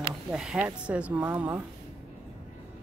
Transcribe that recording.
The hat says Mama.